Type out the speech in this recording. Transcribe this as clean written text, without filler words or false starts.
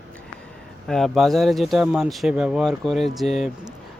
বাজারে যেটা মানুষে ব্যবহার করে যে।